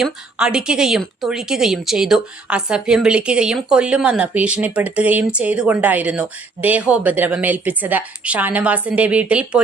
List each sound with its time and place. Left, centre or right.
0.0 s speech: centre